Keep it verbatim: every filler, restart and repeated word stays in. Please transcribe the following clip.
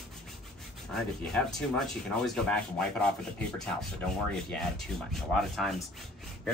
All right, if you have too much, you can always go back and wipe it off with a paper towel, so don't worry if you add too much. A lot of times,